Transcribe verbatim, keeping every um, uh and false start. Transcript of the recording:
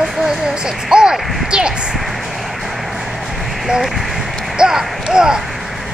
Four zero six. Oi, yes. No. Uh, uh.